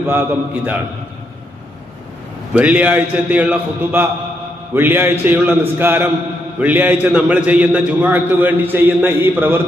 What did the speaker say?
ഭാഗം ഇതാണ്. വെള്ളിയാഴ്ചത്തെയുള്ള ഖുതുബ, വെള്ളിയാഴ്ചയുള്ള നിസ്കാരം, വെള്ളിയാഴ്ച നമ്മൾ ചെയ്യുന്ന ജുമുഅക്ക് വേണ്ടി ചെയ്യുന്ന ഈ പ്രവൃത്തി.